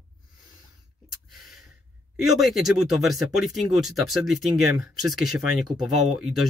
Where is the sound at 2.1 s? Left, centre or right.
Centre.